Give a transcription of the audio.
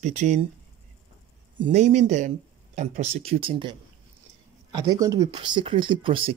Between naming them and prosecuting them. Are they going to be secretly prosecuted?